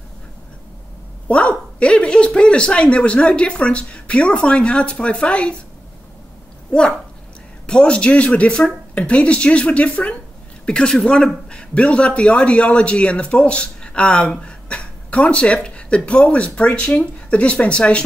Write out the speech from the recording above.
Well, here's Peter saying there was no difference, purifying hearts by faith. What? Paul's Jews were different and Peter's Jews were different? Because we want to build up the ideology and the false concept that Paul was preaching the dispensational.